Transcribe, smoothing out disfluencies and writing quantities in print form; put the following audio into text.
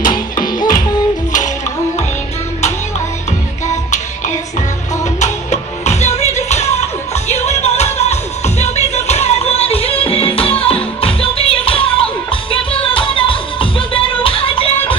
You'll find 'em your own way, not me. What you got is not for me. Don't read the song, you will forever. Don't be surprised what you discover. Don't be a fool, grip of a but better watch out.